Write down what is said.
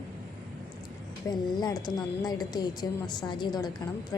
അപ്പോൾ എല്ലായിടത്തും നന്നായിട്ട് തേച്ച് മസാജ് ചെയ്ത് കൊടുക്കണം.